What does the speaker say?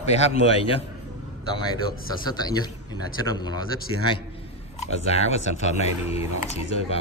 PH10 nhá. Dòng này được sản xuất tại Nhật nên là chất âm của nó rất chi hay. Và giá của sản phẩm này thì nó chỉ rơi vào